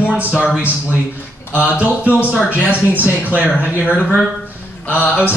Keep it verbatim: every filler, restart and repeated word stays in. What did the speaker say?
Porn star recently. Uh, adult film star Jasmine Saint Clair. Have you heard of her? Uh, I was.